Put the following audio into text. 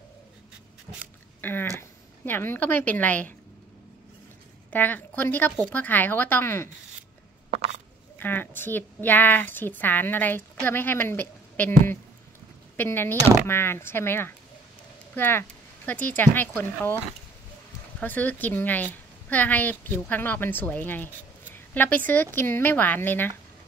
เนี่ยมันก็ไม่เป็นไร แต่คนที่เขาปลูกเพื่อขายเขาก็ต้องฉีดยาฉีดสารอะไร เพื่อไม่ให้มันเป็นอันนี้ออกมาใช่ไหมล่ะ เพื่อที่จะให้คนเขาซื้อกินไง เพื่อให้ผิวข้างนอกมันสวยไง เราไปซื้อกินไม่หวานเลยนะ